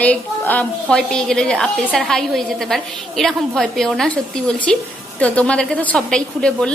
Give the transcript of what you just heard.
ভয় পেয়ে গেলে যে প্রেশার হাই হয়ে যেতে পারে, এরকম ভয় পেও না, সত্যি বলছি। তো তোমাদেরকে তো সবটাই খুলে বললাম।